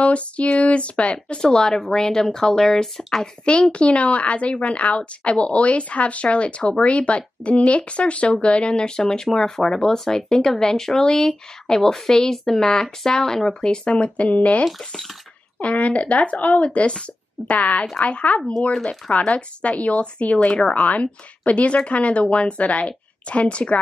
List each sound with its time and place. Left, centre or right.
0.0 s speech: left; by 2.9 s centre
3.7 s speech: left
15.6 s speech: left
20.8 s speech: left